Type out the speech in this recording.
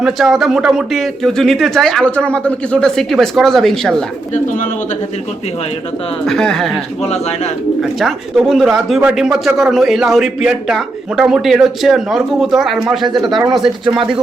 আপনার চাওয়া দাম মোটামুটি কেউ যদি নিতে চায় আলোচনার মাধ্যমে কিছুটা স্যাক্রিফাইস করা যাবে ইনশাল্লাহ। এটা তো মানবতার খাতির করতেই হয়, এটা তো হ্যাঁ। বলা যায় না। আচ্ছা, তো বন্ধুরা দুইবার ডিম বাচ্চা করানো এই লাহোরি পিয়ারটা মোটামুটি এটা হচ্ছে নর কবুতর, আর মালসায় যেটা দাঁড়ানো আছে এটা হচ্ছে মাদি।